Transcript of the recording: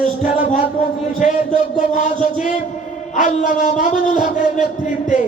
খেলাফত মজলিসের যোগ্য মহাসচিব আল্লামা মামুনুল হকের নেতৃত্বে।